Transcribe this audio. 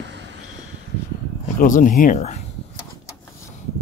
It goes in here.